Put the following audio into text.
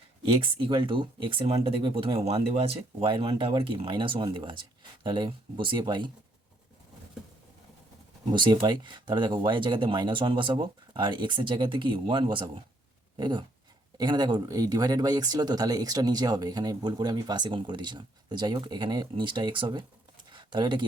X equal to এক্সের মানটা দেখবে প্রথমে ওয়ান দেওয়া আছে, ওয়াইয়ের মানটা আবার কি -1 দেওয়া আছে। তাহলে বসিয়ে পাই। তাহলে দেখো, ওয়াইয়ের জায়গাতে -1 বসাবো আর এক্সের জায়গাতে কি ওয়ান বসাবো, তাই তো? এখানে দেখো, এই divided by x ছিল তো, তাহলে এক্সটা নিচে হবে। এখানে ভুল করে আমি পাশে গুণ করে দিয়েছিলাম। তো যাই হোক, এখানে নিচটা এক্স হবে। তাহলে এটা কি?